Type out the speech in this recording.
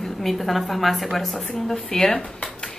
Me pesar na farmácia agora só segunda-feira.